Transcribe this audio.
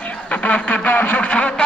উপস্থিত দর্শক শ্রোতা।